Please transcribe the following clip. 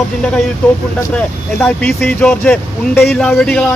ജോർജിന്റെ കയ്യിൽ തോക്കുണ്ടത്രേ. എന്നാൽ PC George ഉണ്ടയില്ലാ വെടികളാണ്.